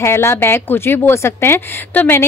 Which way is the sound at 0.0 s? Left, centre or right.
Left.